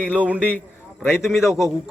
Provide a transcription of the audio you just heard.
ఉండి రైతు మీద ఒక ఉక్కు.